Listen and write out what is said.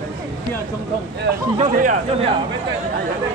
听总统。